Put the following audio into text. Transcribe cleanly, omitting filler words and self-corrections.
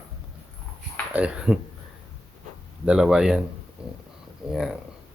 Ay, dalawa yan. Yan.